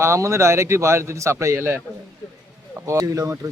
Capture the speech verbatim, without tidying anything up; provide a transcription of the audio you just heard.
ഫാമിൽ നിന്ന് direct പാലെടുത്തിട്ട് supply ചെയ്യല്ലേ? അപ്പോൾ കിലോമീറ്റർ.